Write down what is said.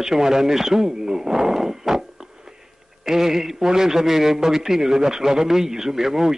Faccio male a nessuno. E volevo sapere un pochettino sulla famiglia, su mia moglie.